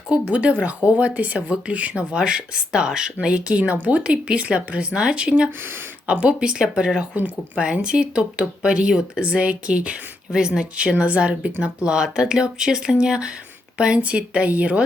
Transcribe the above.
Буде враховуватися виключно ваш стаж, на який набутий після призначення або після перерахунку пенсії, тобто період, за який визначена заробітна плата для обчислення пенсії та її.